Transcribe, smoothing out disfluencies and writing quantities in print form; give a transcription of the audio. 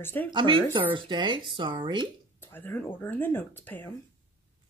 I mean Thursday, sorry. That's why they're in order in the notes, Pam.